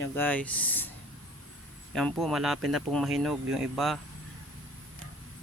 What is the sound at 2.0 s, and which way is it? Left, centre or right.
Speech, centre.